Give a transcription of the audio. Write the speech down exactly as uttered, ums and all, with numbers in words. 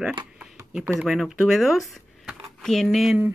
Y pues bueno, obtuve dos. Tienen